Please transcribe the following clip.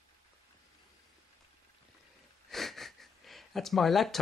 That's my laptop.